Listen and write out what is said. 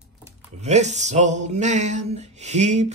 This old man, he